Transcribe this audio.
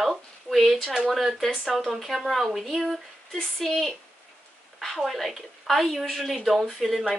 Which I want to test out on camera with you to see how I like it. I usually don't fill in my